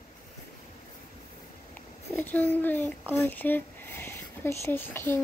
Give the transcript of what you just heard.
This is King.